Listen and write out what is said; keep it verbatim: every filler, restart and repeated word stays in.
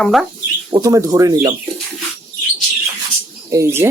আমরা প্রথমে ধরে নিলাম, এই যে।